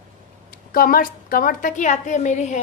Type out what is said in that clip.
कमर तक ही आते हैं मेरे हेयर।